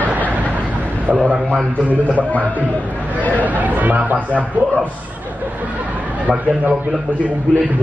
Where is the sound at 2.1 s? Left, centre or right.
Left.